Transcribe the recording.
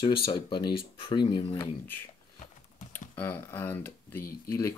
Suicide Bunnies Premium Range. And the